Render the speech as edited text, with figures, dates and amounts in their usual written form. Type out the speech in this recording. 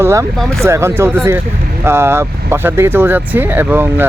করলাম। তো এখন চলতেছি বাসার দিকে চলে যাচ্ছি এবং।